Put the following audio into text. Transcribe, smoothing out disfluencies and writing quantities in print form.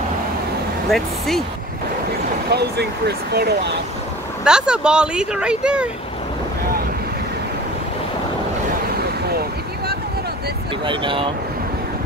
Let's see. He's posing for his photo op. That's a bald eagle right there. Yeah. Yeah, cool. If you walk a little this way. Right now.